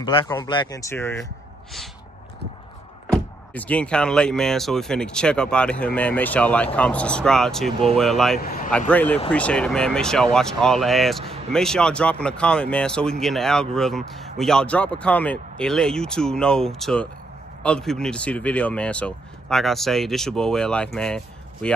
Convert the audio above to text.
Black on black interior. It's getting kind of late, man, so we finna check up out of here, man. Make sure y'all like, comment, subscribe to your boy Way of Life. I greatly appreciate it, man. Make sure y'all watch all the ads. And make sure y'all drop in a comment, man, so we can get in the algorithm. When y'all drop a comment, it let YouTube know to other people need to see the video, man. So, like I say, this your boy Way of Life, man. We